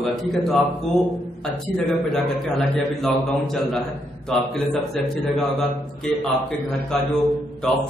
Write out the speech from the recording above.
ठीक है, तो आपको अच्छी जगह पर जाकर के, हालांकि अभी लॉकडाउन चल रहा है, तो आपके लिए सबसे अच्छी जगह होगा कि आपके घर का जो टॉप।